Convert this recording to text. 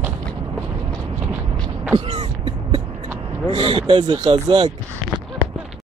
איזה חזק.